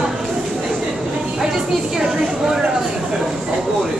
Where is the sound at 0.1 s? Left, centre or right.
Centre.